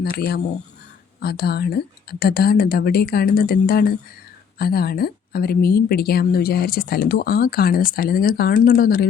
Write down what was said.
അറിയാമോ? അതാണ് അതവിടെ കാണുന്നത് എന്താണ്? അതാണ് അവർ മീൻ പിടിക്കാമെന്ന് വിചാരിച്ച സ്ഥലം. ആ കാണുന്ന സ്ഥലം നിങ്ങൾ കാണുന്നുണ്ടോ എന്നറിയില്ല.